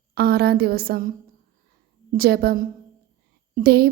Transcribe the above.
ആറാം ദിവസം. ജപം.